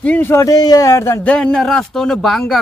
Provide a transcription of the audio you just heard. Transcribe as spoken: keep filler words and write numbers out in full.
তিনশো টাকা দেন না, রাস্তা অনেক বাঙ্গা।